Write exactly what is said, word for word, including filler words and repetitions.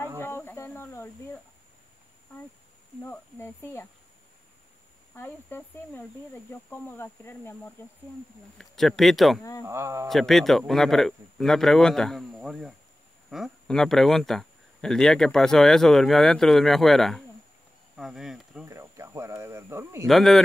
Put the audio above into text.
Ay, yo a usted no lo olvido. Ay, no, decía. Ay, usted sí me olvida. Yo cómo va a creer, mi amor, yo siempre lo recuerdo. Chepito, Ah, Chepito, una, pre una pregunta. ¿Eh? Una pregunta. El día que pasó eso, ¿durmió adentro o durmió afuera? Adentro. Creo que afuera de haber dormido. ¿Dónde durmió?